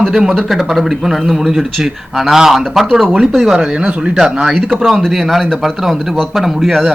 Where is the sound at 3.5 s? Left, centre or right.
Right.